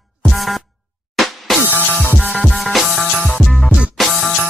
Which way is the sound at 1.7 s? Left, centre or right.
Right.